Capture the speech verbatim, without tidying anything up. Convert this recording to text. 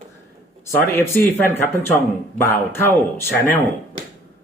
สวัสดี FC แฟนคลับทั้งช่องบ่าวเท่า Channel.